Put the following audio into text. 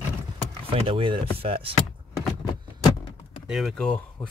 Find a way that it fits. There we go. We